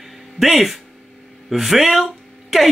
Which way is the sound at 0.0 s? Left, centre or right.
Centre.